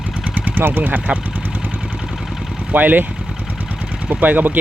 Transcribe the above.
น้องเพิ่งหัดครับ ปล่อยเลย บ่ปล่อยก็บ่เก่ง